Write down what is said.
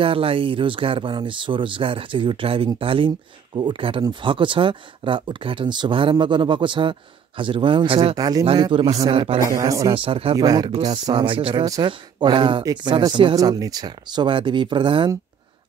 रोजगारलाई रोजगार बनाउने स्वरोजगार हजुर यो ड्राइभिङ तालिमको उद्घाटन भएको छ र उद्घाटन शुभारम्भ गर्नुभएको छ। हजुर उहाँ हुन्छ ललितपुर महानगरपालिकाका वडा सरकार प्रमुख विकास श्रेष्ठ, वडा सदस्यहरू शोभादेवी प्रधान।